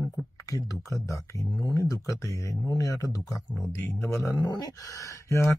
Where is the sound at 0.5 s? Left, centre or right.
Left.